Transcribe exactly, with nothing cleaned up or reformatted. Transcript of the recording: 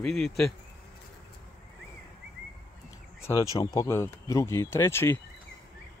Vidite. Sada ćemo pogledati drugi i treći.